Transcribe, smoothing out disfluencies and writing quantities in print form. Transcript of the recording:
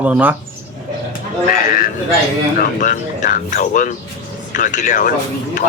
เบิ่งเนาะ แม่น ลองเบิ่ง ตามเฒ่าเบิ่ง งวดที่แล้วมันขอ